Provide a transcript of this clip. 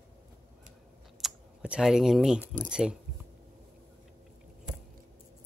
What's hiding in me? Let's see.